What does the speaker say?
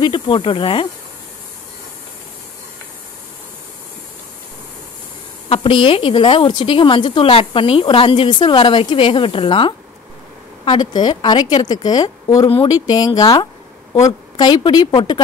விட்டு போட்டுடுறேன். அப்படியே இதில் ஒரு சிட்டிகை மஞ்சத்தூள் ஆட் பண்ணி ஒரு 5 விசில் வர வரைக்கும் வேக விட்டுடலாம். அடுத்து அரைக்கிறதுக்கு ஒரு மூடி தேங்காய், ஒரு கைப்பிடி பொட்டு.